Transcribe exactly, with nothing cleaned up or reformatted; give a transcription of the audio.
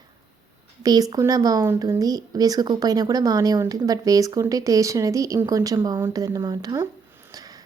వేసుకున్నా బాగుంటుంది, వేసుకోకపోయినా కూడా బాగానే ఉంటుంది. బట్ వేసుకుంటే టేస్ట్ అనేది ఇంకొంచెం బాగుంటుంది అన్నమాట.